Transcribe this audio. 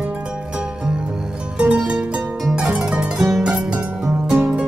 Evet. Yo.